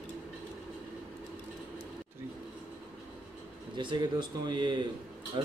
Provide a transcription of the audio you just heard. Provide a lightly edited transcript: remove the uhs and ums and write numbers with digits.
जैसे कि दोस्तों ये।